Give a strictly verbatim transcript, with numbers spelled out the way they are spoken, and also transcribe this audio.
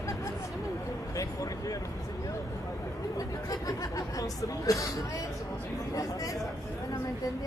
Me corrigieron. Bueno, eso, bueno, me entendí.